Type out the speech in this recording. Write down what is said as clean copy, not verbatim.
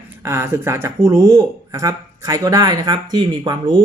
ศึกษาจากผู้รู้นะครับ ใครก็ได้นะครับที่มีความรู้